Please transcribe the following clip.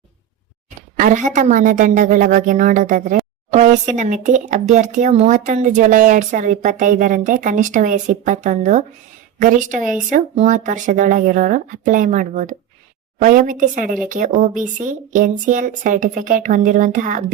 ಅರ್ಹತಾ ಮಾನದಂಡಗಳ ಬಗ್ಗೆ ನೋಡೋದಾದ್ರೆ, ವಯಸ್ಸಿನ ಮಿತಿ: ಅಭ್ಯರ್ಥಿಯು 31 ಜುಲೈ 2025ರಂತೆ ಕನಿಷ್ಠ ವಯಸ್ಸು 21, ಗರಿಷ್ಠ ವಯಸ್ಸು 30 ವರ್ಷದೊಳಗಿರೋರು ಅಪ್ಲೈ ಮಾಡ್ಬೋದು. ವಯೋಮಿತಿ ಸಡಿಲಿಕೆ: OBC, NCL certificate ಹೊಂದಿರುವಂತಹ.